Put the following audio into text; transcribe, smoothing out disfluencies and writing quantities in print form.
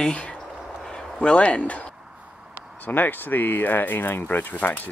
Will end. So next to the A9 bridge we've actually